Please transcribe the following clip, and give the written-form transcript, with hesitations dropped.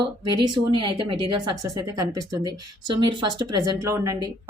Very soon అయితే material success అయితే కనిపిస్తుంది. సో మీరు ఫస్ట్ ప్రెజెంట్లో ఉండండి.